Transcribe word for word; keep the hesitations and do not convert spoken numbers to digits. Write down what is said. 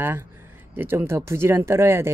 이제 좀 더 부지런 떨어야 돼.